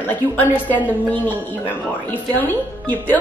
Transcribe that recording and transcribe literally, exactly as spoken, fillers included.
Like you understand the meaning even more. You feel me? You feel